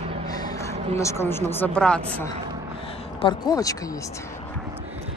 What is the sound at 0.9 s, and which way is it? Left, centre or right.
Speech, centre.